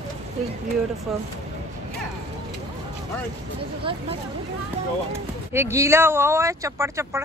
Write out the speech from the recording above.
It's beautiful. ये गीला हुआ हुआ है, चप्पड़ चप्पड़।